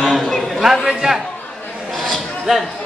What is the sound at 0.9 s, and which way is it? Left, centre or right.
Speech, centre.